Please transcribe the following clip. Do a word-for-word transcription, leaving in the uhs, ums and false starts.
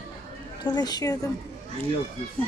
Dolaşıyordum.